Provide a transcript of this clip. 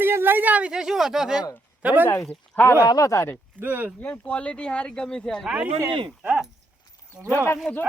લઈ જ આવી છે, શું હતો છે? લઈ જ આવી છે. હારું, હાલો તારે. ક્વોલિટી સારી ગમી છે. સારી છે. હા. જો તાર હું.